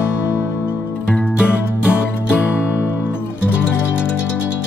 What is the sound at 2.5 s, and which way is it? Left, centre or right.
Music, left.